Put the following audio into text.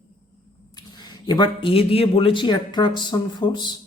এবার এ দিয়ে বলেছি অ্যাট্রাকশন ফোর্স।